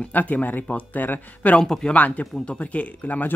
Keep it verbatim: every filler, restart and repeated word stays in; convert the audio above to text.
a tema Harry Potter, però un po' più avanti appunto, perché la maggior